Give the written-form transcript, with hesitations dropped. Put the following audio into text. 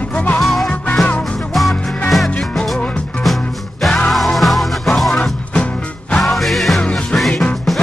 From all around to watch the magic boy. Down on the corner, out in the street.